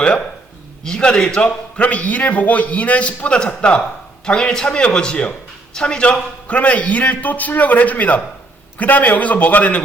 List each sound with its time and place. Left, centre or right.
0.9 s a man's voice: centre
1.7 s a man's voice: left